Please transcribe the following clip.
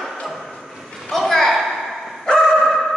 Over.